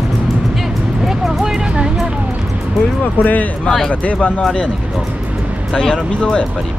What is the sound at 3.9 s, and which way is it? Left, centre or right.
Speech, left.